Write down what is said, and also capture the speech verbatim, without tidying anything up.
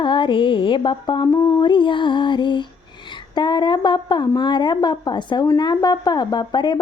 રે, બાપા મોરિયા રે. તારા બાપા, મારા બાપા, સૌના બાપા, બાપા રે.